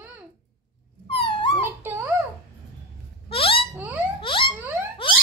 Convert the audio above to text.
Mittu.